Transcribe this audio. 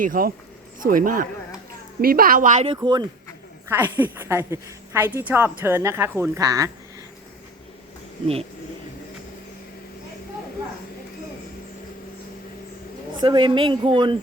เขาสวยมาก มีบาร์ไวน์ด้วยคุณ ใครที่ชอบเชิญนะคะ คุณขา นี่ swimming pool.